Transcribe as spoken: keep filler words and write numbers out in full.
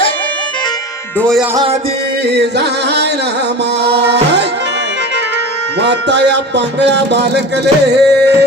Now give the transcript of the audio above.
डोया दी जायना माय माता या पांगळ्या बालकले.